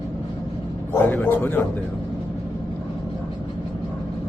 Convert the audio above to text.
관리가 전혀 안 돼요.